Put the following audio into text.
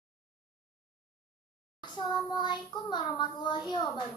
Assalamualaikum warahmatullahi wabarakatuh.